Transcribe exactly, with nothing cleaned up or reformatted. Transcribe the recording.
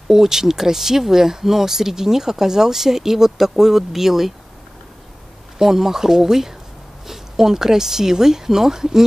Очень красивые, но среди них оказался и вот такой вот белый. Он махровый, он красивый, но не